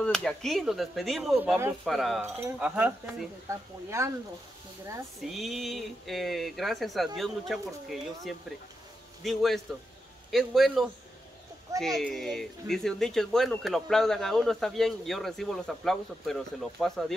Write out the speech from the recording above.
Desde aquí nos despedimos, vamos para... Ajá, sí. Nos está apoyando, gracias. Sí, gracias a Dios mucha, porque yo siempre digo esto, es bueno que, dice un dicho, es bueno que lo aplaudan a uno, está bien, yo recibo los aplausos, pero se lo paso a Dios.